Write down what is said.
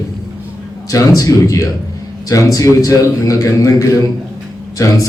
Chance ചോദിക്കുക. Chance ചോദിച്ചാൽ നിങ്ങൾക്ക് എന്തെങ്കിലും ചാൻസ്.